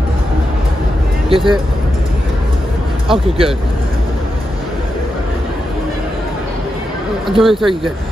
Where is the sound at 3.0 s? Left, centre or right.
Centre.